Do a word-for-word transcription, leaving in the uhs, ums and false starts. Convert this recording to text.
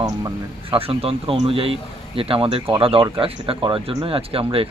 মানে শাসনতন্ত্র অনুযায়ী যেটা আমাদের করা দরকার, সেটা করার জন্যই আজকে আমরা।